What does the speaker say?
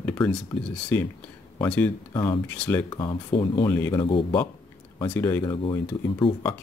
The principle is the same. Once you select phone only, you're gonna go back. Once you're there, you're gonna go into improve.